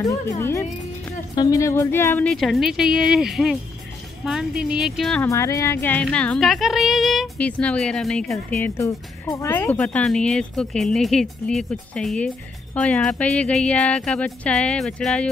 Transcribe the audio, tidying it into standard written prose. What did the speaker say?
के लिए मम्मी ने बोल दिया अब नहीं चढ़नी चाहिए, मानती नहीं है। क्यों हमारे यहाँ क्या है ना, हम क्या कर रही है ये, पीसना वगैरह नहीं करते हैं, तो इसको पता नहीं है, इसको खेलने के लिए कुछ चाहिए। और यहाँ पे ये गैया का बच्चा है, बछड़ा जो।